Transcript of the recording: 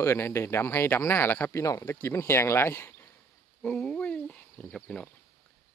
เอิ้นได้ดำไฮ่ดำนาล่ะครับพี่น้อง ตะกี้มันแห้งหลาย โอ้ย นี่ครับพี่น้อง